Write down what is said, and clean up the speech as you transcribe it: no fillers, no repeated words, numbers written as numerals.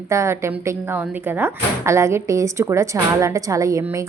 ఎంత టెంప్టింగ్గా ఉంది కదా, అలాగే టేస్ట్ కూడా చాలా అంటే చాలా యమ్మీగా.